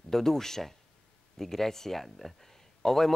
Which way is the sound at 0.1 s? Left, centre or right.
Centre.